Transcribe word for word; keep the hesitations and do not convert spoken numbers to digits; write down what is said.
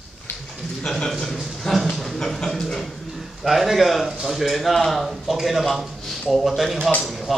来，那个同学，那 OK 了吗？我我等你画图，你画。